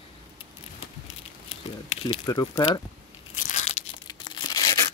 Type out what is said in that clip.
Så jag klipper upp här.